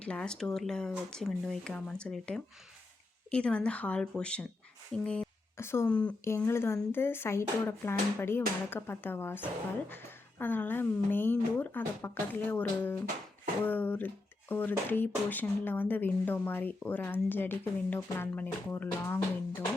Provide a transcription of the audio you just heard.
Class டோரில் வச்சு window வைக்கலாமான்னு சொல்லிட்டு. இது வந்து ஹால் போர்ஷன் இங்கே. ஸோ எங்களுது வந்து சைட்டோட பிளான் படி வடக்க பார்த்த வாசல். அதனால் மெயின் டோர், அது பக்கத்துலேயே ஒரு ஒரு ஒரு 3 போர்ஷனில் வந்து விண்டோ மாதிரி ஒரு 5 அடிக்கு விண்டோ பிளான் பண்ணியிருக்கோம், ஒரு லாங் விண்டோ.